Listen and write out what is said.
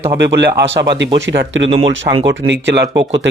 হবে বলে আশাবাদী বসিরহাট তৃণমূল সাংগঠনিক জেলার পক্ষ থেকে।